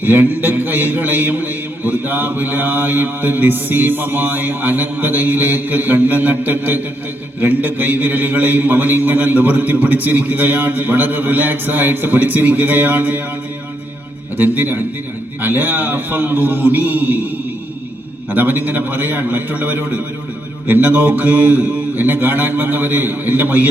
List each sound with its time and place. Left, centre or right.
0.0 s a man's voice: right
14.3 s a man's voice: right
18.3 s a man's voice: right